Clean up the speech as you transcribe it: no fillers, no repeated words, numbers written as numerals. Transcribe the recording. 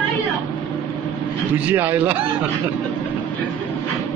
तुझी आईला.